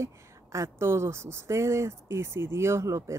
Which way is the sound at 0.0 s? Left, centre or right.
Right.